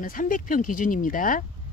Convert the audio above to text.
300평 기준입니다.